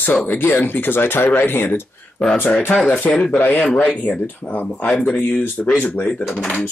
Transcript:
So again, because I tie right-handed, or I'm sorry, I tie left-handed, but I am right-handed, I'm going to use the razor blade that I'm going to use.